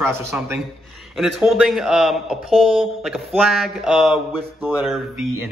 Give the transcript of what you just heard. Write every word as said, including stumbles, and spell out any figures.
Cross or something. And it's holding um, a pole, like a flag, uh, with the letter V in.